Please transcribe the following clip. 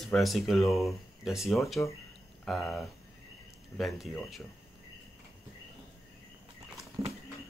Versículo 18 a 28.